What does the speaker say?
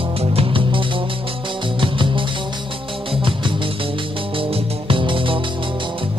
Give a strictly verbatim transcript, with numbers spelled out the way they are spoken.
(no speech)